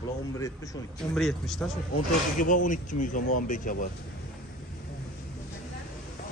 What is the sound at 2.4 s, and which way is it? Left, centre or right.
Speech, left.